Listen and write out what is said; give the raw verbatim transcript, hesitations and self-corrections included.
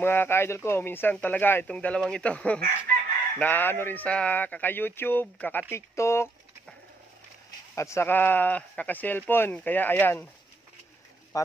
Mga ka-idol ko, minsan talaga itong dalawang ito na ano rin sa kaka-YouTube, kaka-TikTok, at saka kaka-cellphone. Kaya ayan.